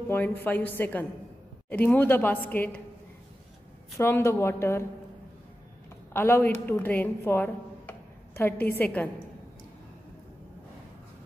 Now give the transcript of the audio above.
0.5 second. Remove the basket from the water. Allow it to drain for 30 seconds.